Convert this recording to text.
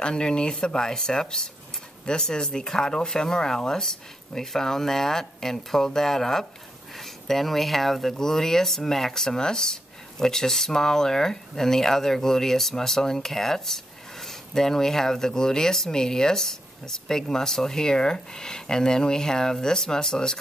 Underneath the biceps. This is the caudofemoralis. We found that and pulled that up. Then we have the gluteus maximus, which is smaller than the other gluteus muscle in cats. Then we have the gluteus medius, this big muscle here. And then we have this muscle is